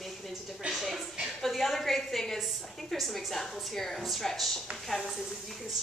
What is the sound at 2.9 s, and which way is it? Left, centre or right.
A woman's voice, centre.